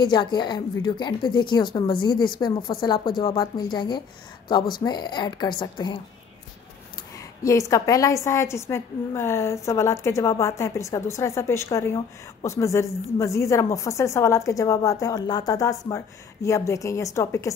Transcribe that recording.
जाके वीडियो के एंड पे देखिए, उसमें मज़ीद इस पर मुफस्सल आपको जवाब मिल जाएंगे, तो आप उसमें ऐड कर सकते हैं। ये इसका पहला हिस्सा है जिसमें सवालात के जवाब आते हैं। फिर इसका दूसरा हिस्सा पेश कर रही हूँ, उसमें मज़ीद ज़रा मुफस्सल सवालात के जवाब आते हैं और लातादाद। ये आप देखें, ये इस टॉपिक के।